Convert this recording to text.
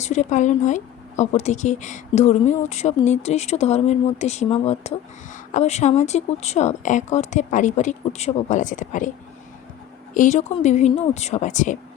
জুড়ে পালন হয়। অপরদিকে ধর্মীয় উৎসব নির্দিষ্ট ধর্মের মধ্যে সীমাবদ্ধ। আবার সামাজিক উৎসব এক অর্থে পারিবারিক উৎসবও বলা যেতে পারে। এই রকম বিভিন্ন উৎসব আছে।